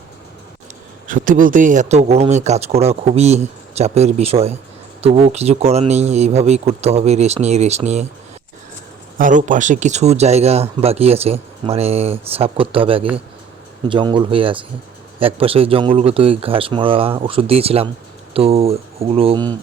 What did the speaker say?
সত্যি বলতে এত গরমে কাজ করা খুবই চাপের বিষয়, তবুও কিছু করার নেই, এইভাবেই করতে হবে, রেস্ট নিয়ে রেস্ট নিয়ে। আরও পাশে কিছু জায়গা বাকি আছে, মানে সাফ করতে হবে আগে, জঙ্গল হয়ে আছে। এক পাশে জঙ্গলগুলোতে ওই ঘাস মরা ওষুধ দিয়েছিলাম, তো ওগুলো।